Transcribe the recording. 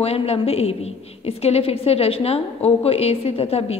OM लंब AB। इसके लिए फिर से रचना O को A से तथा B।